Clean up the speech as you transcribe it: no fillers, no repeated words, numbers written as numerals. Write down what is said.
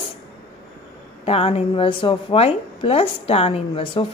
Tan inverse of y plus tan inverse of